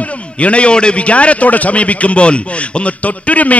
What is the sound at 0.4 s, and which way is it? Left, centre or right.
A man's voice, left.